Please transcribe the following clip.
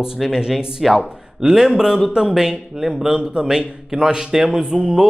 Auxílio Emergencial. Lembrando também que nós temos um